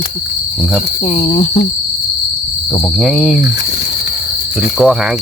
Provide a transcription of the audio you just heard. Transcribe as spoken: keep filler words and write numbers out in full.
คุณครับ ใหญ่นะ ตัวบักใหญ่ จนกอหาง